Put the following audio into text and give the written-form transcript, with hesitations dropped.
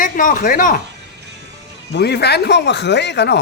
กเนาะ เขยเนาะ บ่มีแฟนฮ้องว่าเขยกั๋นเนาะ